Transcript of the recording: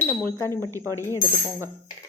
இந்த முல்தானி மட்டி பொடியும் எடுத்துக்கோங்க.